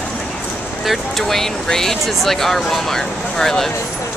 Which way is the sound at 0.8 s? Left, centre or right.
Centre.